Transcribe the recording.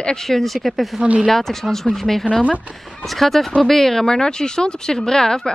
Action, dus ik heb even van die latex handschoentjes meegenomen. Dus ik ga het even proberen. Maar Narci stond op zich braaf, maar